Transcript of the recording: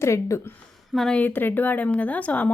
Thread, మనం ఈ thread వాడాం కదా, సో ఆ.